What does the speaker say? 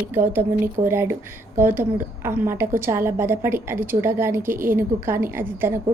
గౌతముని కోరాడు. గౌతముడు ఆ మాటకు చాలా బాధపడి అది చూడగానికి ఏనుగు, కానీ అది తన.